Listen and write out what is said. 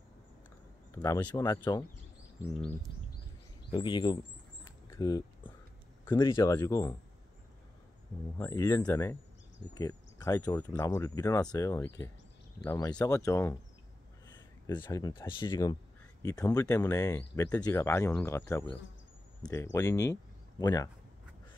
또 나무 심어놨죠. 여기 지금 그 그늘이 져가지고 한 1년 전에 이렇게 가위 쪽으로 좀 나무를 밀어놨어요. 이렇게 나무 많이 썩었죠. 그래서 자기는 다시 지금 이 덤불 때문에 멧돼지가 많이 오는 것 같더라고요. 근데 원인이 뭐냐?